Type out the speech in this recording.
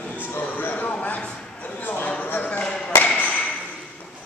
Let it go, Max. Let it go. Put that pad in right.